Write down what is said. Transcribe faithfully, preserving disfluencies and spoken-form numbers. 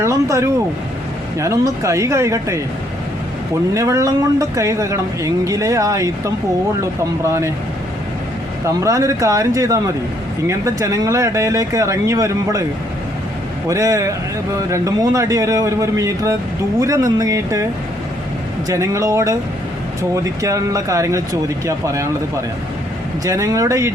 വെള്ളം തരൂ, ഞാനൊന്ന് കൈ കഴുകട്ടെ. പുണ്യവെള്ളം കൊണ്ട് കൈ കഴുകണം, എങ്കിലേ ആ അയിത്തം പോവുള്ളൂ. തമ്പ്രാനെ, തമ്പ്രാനൊരു കാര്യം ചെയ്താൽ മതി. ഇങ്ങനത്തെ ജനങ്ങളെ ഇടയിലേക്ക് ഇറങ്ങി വരുമ്പോൾ ഒരു രണ്ട് മൂന്നടി ഒരു ഒരു ഒരു മീറ്റർ ദൂരെ നിന്നിട്ട് ജനങ്ങളോട് ചോദിക്കാനുള്ള കാര്യങ്ങൾ ചോദിക്കുക, പറയാനുള്ളത് പറയാം. ജനങ്ങളുടെ.